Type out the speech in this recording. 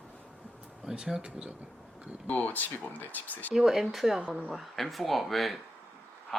아니, 생각해보자고. 이거 칩이 뭔데, 칩셋이? 이거 M2야 하는 거야. M4가 왜?